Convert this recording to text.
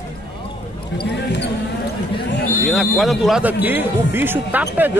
E na quadra do lado aqui, o bicho tá pegando.